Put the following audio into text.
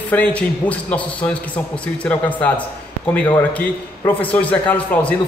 Frente em busca de nossos sonhos que são possíveis de ser alcançados. Comigo agora aqui, professor José Carlos Flausino,